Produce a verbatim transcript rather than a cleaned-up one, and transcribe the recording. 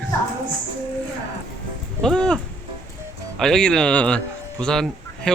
아, 아 여기는 부산.